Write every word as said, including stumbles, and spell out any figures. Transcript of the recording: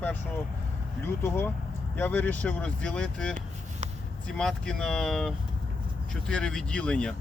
першого лютого я вирішив розділити ці матки на чотири відділення.